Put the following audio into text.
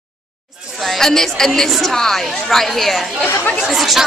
And this tie right here. There's a